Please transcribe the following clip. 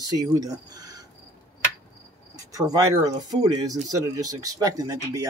See who the provider of the food is instead of just expecting it to be